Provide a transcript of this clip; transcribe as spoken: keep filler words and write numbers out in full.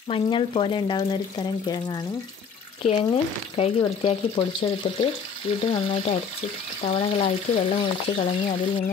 മഞ്ഞൾ പോലെ ഉണ്ടാകുന്ന ഒരു തരം കിഴങ്ങാണ്. കിഴങ്ങ് കഴുകി വൃത്തിയാക്കി പൊടിച്ചെടുത്തിട്ട് വീട്ടിൽ നന്നായിട്ട് അരിച്ച് തവണകളായിട്ട് വെള്ളം ഒഴിച്ച് കളഞ്ഞ് അതിൽ നിന്ന്.